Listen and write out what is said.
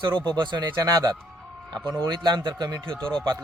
रोपं बसवण्याच्या नादात आपण ओळीतलं अंतर कमी ठेवतो, रोपातलं.